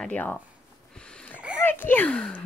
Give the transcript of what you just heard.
마려. 아, 귀여워.